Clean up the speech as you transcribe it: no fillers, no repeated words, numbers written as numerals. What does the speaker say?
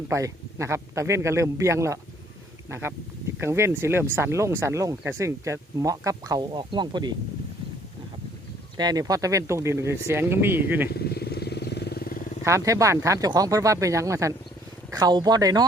ไปนะครับตะเว้นก็เริ่มเบี่ยงแล้ว นะครับกลางเว้นสิเริ่มสั่นลงสั่นลงแต่ซึ่งจะเหมาะกับเขาออกห่วงพอดี นะครับแต่นี่พอตะเว้นตกดินแสงยังมีอยู่นี่ ถามไทบ้านถามเจ้าของเพิ่นว่าเป็นหยังมาท่าน เขาบ่ได้นอ